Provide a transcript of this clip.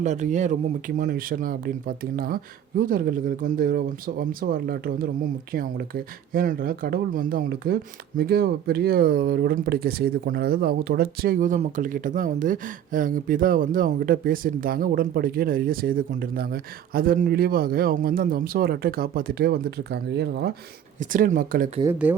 வரலாற்று ஏன் ரொம்ப முக்கியமான விஷயம் அப்படின்னு பார்த்தீங்கன்னா, யூதர்களுக்கு வந்து வம்ச வரலாற்று வந்து ரொம்ப முக்கியம் அவங்களுக்கு. ஏனென்றால் கடவுள் வந்து அவங்களுக்கு மிக பெரிய ஒரு உடன்படிக்கை செய்து கொண்டார். அதாவது அவங்க தொடர்ச்சியாக யூத மக்கள்கிட்ட தான் வந்து பிதா வந்து அவங்ககிட்ட பேசியிருந்தாங்க, உடன்படிக்கை நிறைய செய்து கொண்டிருந்தாங்க. அதன் விளைவாக அவங்க வந்து அந்த வம்ச வரலாற்றை காப்பாற்றிட்டே வந்துட்டுருக்காங்க. ஏன்னா இஸ்ரேல் மக்களுக்கு தேவன்.